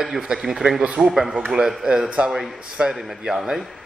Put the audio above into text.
Mediów, takim kręgosłupem w ogóle całej sfery medialnej.